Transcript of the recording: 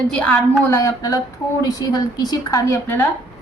जी armhole आहे आपल्याला थोडीशी हलकीशी खाली आपल्याला.